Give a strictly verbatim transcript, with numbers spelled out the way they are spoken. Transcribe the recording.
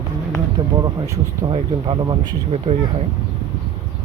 যাতে বড় হয়, সুস্থ হয়, একজন ভালো মানুষ হিসেবে তৈরি হয়।